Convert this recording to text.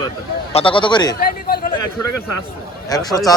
পাতা কত করে? 100 টাকা। 100।